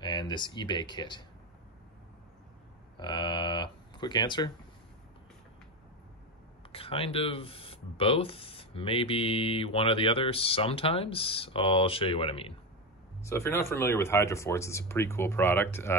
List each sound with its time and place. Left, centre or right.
0.0 s speech: centre
3.0 s speech: centre
6.7 s speech: centre